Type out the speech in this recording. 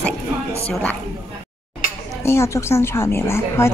食小辣。呢個竹生菜苗呢，開。